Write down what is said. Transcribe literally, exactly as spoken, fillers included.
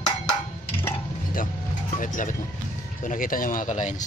Ito, lapit, lapit mo. So nakita niyo mga ka-lines.